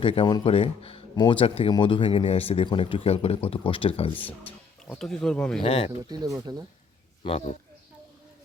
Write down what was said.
কেমন করে মৌচাক থেকে মধু ভেঙে নিয়ে আসছে দেখুন একটু খেয়াল করে, কত কষ্টের কাজ। অত কি করবো আমি? হ্যাঁ, মাখো।